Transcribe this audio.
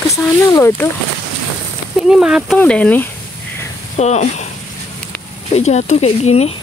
Ke sana loh itu. Ini mateng deh nih. Kalau kayak jatuh kayak gini.